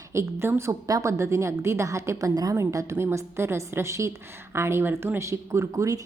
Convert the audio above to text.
एकदम सोप्या पद्धतीने अगदी 10 ते 15 मिनिटात तुम्ही मस्त रसरशीत आणि वरतून अशी कुरकुरीत.